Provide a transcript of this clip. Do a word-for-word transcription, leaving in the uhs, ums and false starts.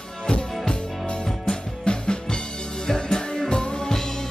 Когда его.